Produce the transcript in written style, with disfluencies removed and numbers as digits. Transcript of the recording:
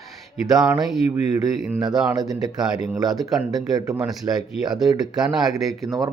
ഇതാണ് ഈ വീട്, ഇന്നതാണ് ഇതിന്റെ കാര്യങ്ങൾ. അത് കണ്ടും കേട്ടും മനസ്സിലാക്കി അത് എടുക്കാൻ ആഗ്രഹിക്കുന്നവർ.